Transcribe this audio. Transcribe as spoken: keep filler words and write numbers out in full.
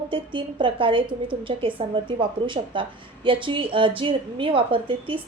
ते तीन प्रकारे तुम्ही तुमच्या केसांवरती वापरू शकता. याची जी मी वापरते तीच.